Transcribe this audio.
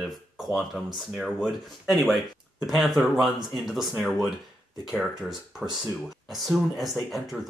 Quantum Snarewood. Anyway, the panther runs into the Snarewood. The characters pursue. As soon as they enter the